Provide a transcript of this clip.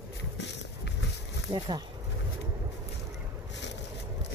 เนี่ยค่ะ